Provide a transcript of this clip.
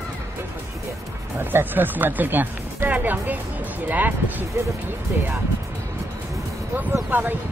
有什么区别？我再测试一下这根。这两根一起来起这个皮嘴啊，都是挂到一。